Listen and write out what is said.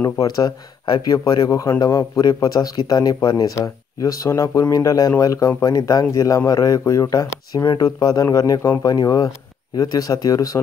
हुनुपर्छ। आइपिओ परेको खण्डमा पुरै 50 किता नै पर्नेछ। यो Sonapur mineral and oil company Dang जिल्लामा रहेको एउटा सिमेन्ट उत्पादन गर्ने कम्पनी हो। यो थियो साथीहरू।